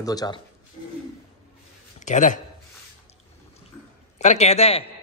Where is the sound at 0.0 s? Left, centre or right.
Centre.